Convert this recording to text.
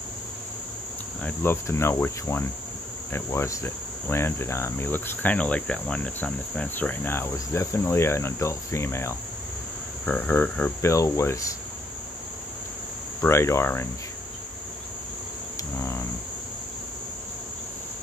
I'd love to know which one it was that landed on me. Looks kind of like that one that's on the fence right now. It was definitely an adult female. Her bill was bright orange.